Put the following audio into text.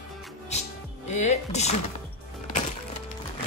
Et.